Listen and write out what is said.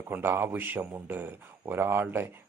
കൊണ്ട് ആവശ്യമുണ്ട്. ഒരാളുടെ